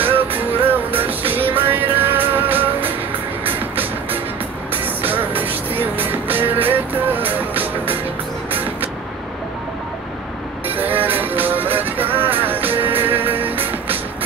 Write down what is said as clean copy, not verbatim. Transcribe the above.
Rău cu rău, dar și mai rău să nu știu numele tău. Nu am răbdare.